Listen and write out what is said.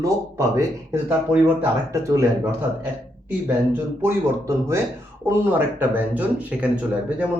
লোপ পাবে, কিন্তু তার পরিবর্তে আরেকটা চলে আসবে, অর্থাৎ একটি ব্যঞ্জন পরিবর্তন হয়ে অন্য আরেকটা ব্যঞ্জন সেখানে চলে আসবে। যেমন